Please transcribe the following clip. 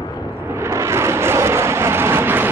(no speech)